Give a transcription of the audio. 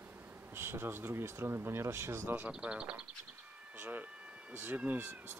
Jeszcze raz z drugiej strony, bo nieraz się zdarza, powiem wam, że z jednej strony.